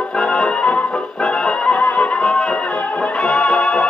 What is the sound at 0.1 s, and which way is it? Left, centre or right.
Music, centre.